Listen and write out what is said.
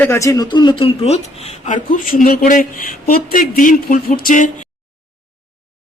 গাছে নতুন নতুন গ্রোথ আর খুব সুন্দর করে প্রত্যেক দিন ফুল ফুটছে।